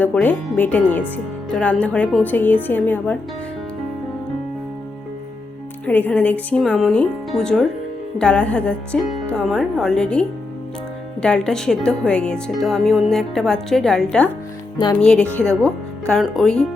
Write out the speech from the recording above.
করে বেটে নিয়েছি। তো রান্নাঘরে পৌঁছে গিয়েছি আমি আবার। আর এখানে দেখছি মামনি পুজোর ডালা সাজাচ্ছে। তো আমার অলরেডি ডালটা সেদ্ধ হয়ে গিয়েছে। তো আমি অন্য একটা পাত্রে ডালটা নামিয়ে রেখে দেবো, কারণ ওই